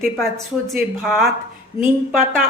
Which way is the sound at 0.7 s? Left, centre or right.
Centre.